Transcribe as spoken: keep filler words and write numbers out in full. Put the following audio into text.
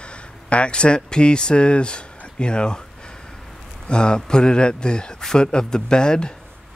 Accent pieces, you know, uh, put it at the foot of the bed.